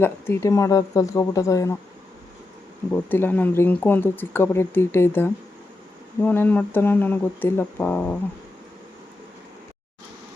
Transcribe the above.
ತೀಟೆ ಮಾಡೋದು ಕಲ್ತ್ಕೊಬಿಟ್ಟದ ಏನೋ ಗೊತ್ತಿಲ್ಲ. ನಮ್ಮ ರಿಂಕು ಅಂತೂ ಸಿಕ್ಕಾಪಟ್ಟೆ ತೀಟೆ ಇದ್ದ. ಇವನೇನು ಮಾಡ್ತಾನೋ ನನಗೆ ಗೊತ್ತಿಲ್ಲಪ್ಪ.